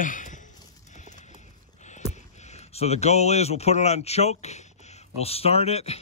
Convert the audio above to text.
So the goal is we'll put it on choke, we'll start it.